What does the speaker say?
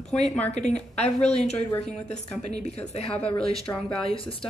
Poynt Marketing, I've really enjoyed working with this company because they have a really strong value system.